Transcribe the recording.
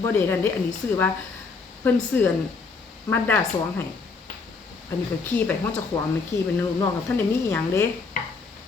บ่ได้นั่นเด้อันนี้ซื้อว่า เพิ่นซื้อมาด้า2ให้ อันนี้ก็ขี่ไปห้องเจ้าของมันขี่ไปลูกน้องกับท่านได้มีอีหยังเด้